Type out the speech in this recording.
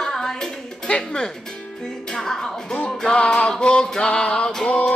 Hit me. Buka, buka, bo.